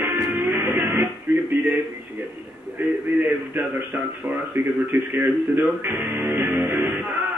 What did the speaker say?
Should we get B-Dave? We should get B-Dave. Yeah. B-Dave does our stunts for us because we're too scared to do them.